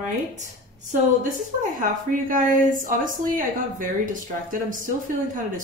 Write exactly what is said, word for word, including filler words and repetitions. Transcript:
Right? So this is what I have for you guys. Honestly, I got very distracted. I'm still feeling kind of